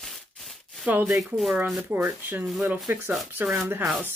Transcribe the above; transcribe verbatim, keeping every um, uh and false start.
fall decor on the porch and little fix-ups around the house.